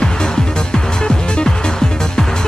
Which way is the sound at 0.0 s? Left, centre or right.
Centre.